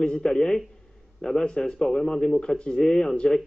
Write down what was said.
Les Italiens. Là-bas, c'est un sport vraiment démocratisé, en direct.